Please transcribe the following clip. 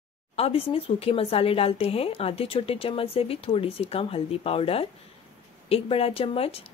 अब इसमें सूखे मसाले डालते हैं। आधे छोटे चम्मच से भी थोड़ी सी कम हल्दी पाउडर, 1 बड़ा चम्मच।